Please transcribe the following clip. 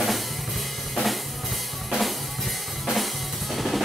(no speech)